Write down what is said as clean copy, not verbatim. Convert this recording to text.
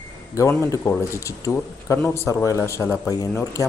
Government college Chittur, Kannur സർവകലാശാല പയ്യന്നൂർ.